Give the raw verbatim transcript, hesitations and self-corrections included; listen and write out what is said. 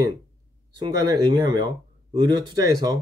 순간을 의미하며 의료 투자에서.